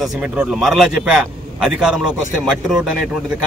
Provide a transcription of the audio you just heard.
Cement రోడ్లు. మరలా చెప్పా, అధికారంలోకి వస్తే మట్టి రోడ్డు అనేటువంటిది.